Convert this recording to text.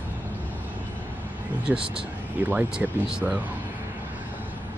He liked hippies though.